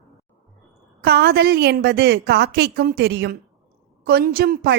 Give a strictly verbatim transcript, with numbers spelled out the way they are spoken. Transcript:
காதல் என்பது காக்கைக்கும் தெரியும். கொஞ்சும்.